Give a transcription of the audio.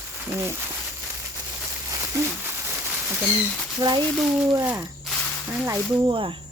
นี่ มันจะมีไหลบัว ไหลบัว